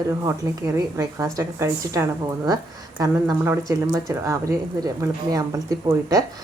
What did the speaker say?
ഒരു ഹോട്ടലിൽ കയറി ബ്രേക്ക്ഫാസ്റ്റൊക്കെ കഴിച്ചിട്ടാണ് പോകുന്നത്. കാരണം നമ്മളവിടെ ചെല്ലുമ്പോൾ അവർ ഇന്ന് വെളുപ്പിനെ അമ്പലത്തിൽ പോയിട്ട്.